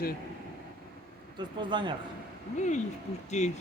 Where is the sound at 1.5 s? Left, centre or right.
Centre.